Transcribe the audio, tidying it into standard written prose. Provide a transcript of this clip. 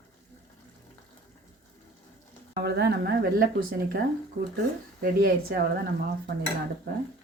அவ்வளோதான், நம்ம வெள்ளை பூசணிக்காய் கூட்டு ரெடி ஆயிடுச்சு. அவ்வளோதான், நம்ம ஆஃப் பண்ணிடலாம் அடுப்பை.